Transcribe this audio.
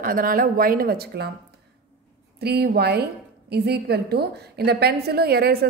அதனால் ஒய்னு வச்சுக்கலாம். 3y is equal to இந்த பென்சிலும் எரேசர்.